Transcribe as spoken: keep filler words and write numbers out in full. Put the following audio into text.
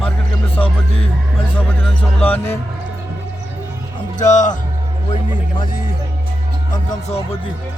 Market committee सभापती, माजी सभापती रणशोभ लहाने, आमच्या वहिनी, माजी बांधकाम सभापती.